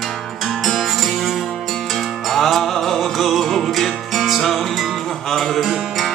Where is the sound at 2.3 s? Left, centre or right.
Centre.